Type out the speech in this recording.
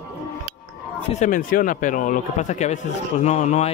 Sí se menciona, pero lo que pasa es que a veces pues no hay.